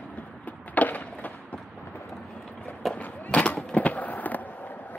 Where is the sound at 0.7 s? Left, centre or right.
Left.